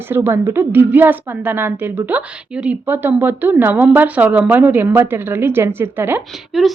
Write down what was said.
ಹೆಸರು ಬಂದ್ಬಿಟ್ಟು ದಿವ್ಯಾ ಸ್ಪಂದನ ಅಂತ ಹೇಳ್ಬಿಟ್ಟು. ಇವರು 29 ನವಂಬರ್ 1982ರಲ್ಲಿ ಜನಿಸಿರ್ತಾರೆ. ಇವರು.